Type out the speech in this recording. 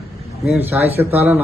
మేము శాశ్వతాల.